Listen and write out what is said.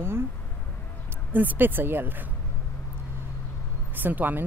În speță el. Sunt oameni.